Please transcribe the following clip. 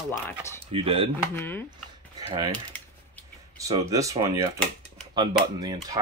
A lot. You did? Mm-hmm. Okay. So this one you have to unbutton the entire